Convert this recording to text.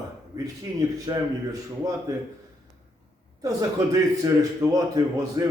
Вірші нікчемні віршувати, та заходиться арештувати вози.